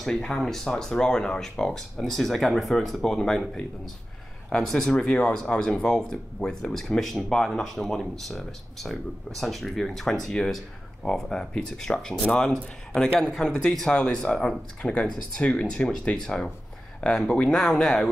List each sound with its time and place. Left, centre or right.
0.0 s speech: centre